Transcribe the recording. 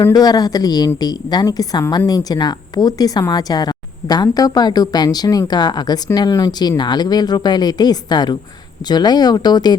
రెండు అర్హతలు ఏంటి, దానికి సంబంధించిన పూర్తి సమాచారం, దాంతోపాటు పెన్షన్ ఇంకా ఆగస్టు నెల నుంచి 4,000 రూపాయలు అయితే ఇస్తారు. జూలై 1వ తేదీ.